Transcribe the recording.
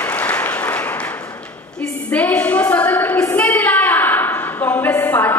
इस देश को स्वतंत्र किसने दिलाया? कांग्रेस पार्टी।